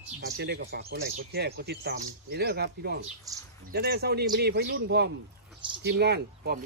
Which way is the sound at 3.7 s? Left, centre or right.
Right.